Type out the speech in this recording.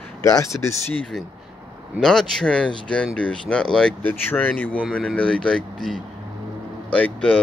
That's the deceiving. Not transgenders, not like the tranny woman and the